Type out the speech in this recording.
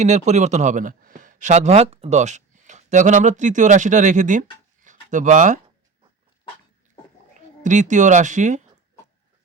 3-এর পরিবর্তন হবে না, 7 ভাগ 10। তো এখন আমরা তৃতীয় রাশিটা রেখে দিই। তো বা তৃতীয় রাশি।